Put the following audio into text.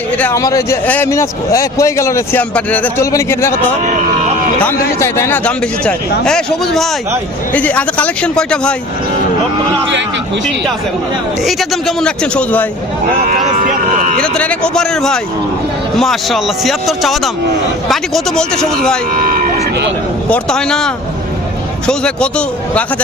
এটা আমার এই যে এ মিনাজ এ কই গেল রে সিয়াম পাটিরা চলবে না কেটে দেখো তো, দাম বেশি চাই তাই না? দাম বেশি চাই। এ সবুজ ভাই, এই যে আজ কালেকশন কয়টা ভাই? এইটার দাম কেমন রাখছেন সবুজ ভাই? এটা তো ডাইরেক্ট ওপারের ভাই, মাশাআল্লাহ। 76 চাওয়া দাম। পাটি কত বলছে সবুজ ভাই? পড়তে হয় না সবুজ ভাই, কত রাখা যায়?